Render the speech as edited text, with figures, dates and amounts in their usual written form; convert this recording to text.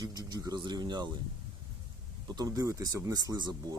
Джик-джик-джик розрівняли. Потім дивитесь, обнесли забор.